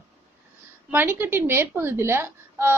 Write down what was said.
மணிக்கட்டின் மேற்பகுதியில்.